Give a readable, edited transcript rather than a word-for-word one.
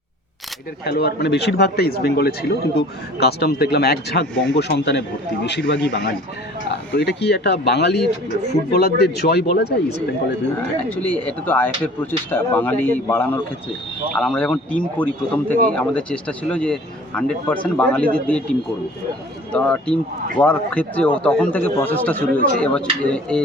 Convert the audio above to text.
বাইরের খেলোয়াড় মানে বেশিরভাগটাই ইস্ট বেঙ্গলে ছিল, কিন্তু কাস্টমস দেখলাম এক ঝাঁক বঙ্গ সন্তানে ভর্তি, বেশিরভাগই বাঙালি। তো এটা কি একটা বাঙালি ফুটবলারদের জয় বলা যায় ইস্ট বেঙ্গলের বিরুদ্ধে? অ্যাকচুয়ালি এটা তো আইএফএর প্রচেষ্টা বাঙালি বাড়ানোর ক্ষেত্রে। আর আমরা যখন টিম করি প্রথম থেকেই আমাদের চেষ্টা ছিল যে 100% বাঙালিদের দিয়ে টিম করব। তা টিম করার ক্ষেত্রেও তখন থেকে প্রসেসটা শুরু হয়েছে। এবছর।